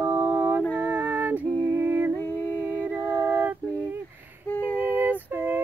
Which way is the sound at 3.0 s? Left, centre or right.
Right.